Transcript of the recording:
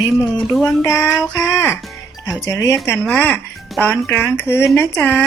ในหมู่ดวงดาวค่ะ เราจะเรียกกันว่า ตอนกลางคืนนะจ๊ะ